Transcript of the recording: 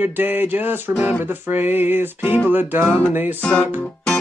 Your day, just remember the phrase, people are dumb and they suck.